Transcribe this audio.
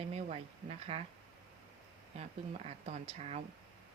ไม่ไหวนะคะ เพิ่งมาอัดตอนเช้า